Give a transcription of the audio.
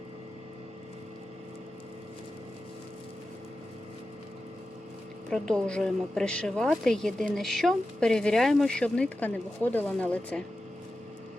Продовжуємо пришивати. Єдине що, перевіряємо, щоб нитка не виходила на лице.